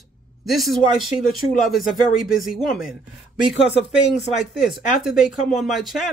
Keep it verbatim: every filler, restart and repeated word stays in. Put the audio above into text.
This is why Sheila Truelove is a very busy woman, because of things like this. After they come on my channel,